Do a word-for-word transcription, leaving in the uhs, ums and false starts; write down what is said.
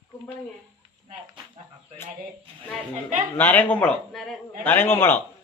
കുമ്പളങ്ങ. നരൻ കുമ്പളം, നരൻ കുമ്പളം.